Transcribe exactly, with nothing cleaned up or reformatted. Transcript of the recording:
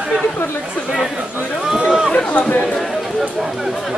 Μην τυχόν λέξετε τριγύρω.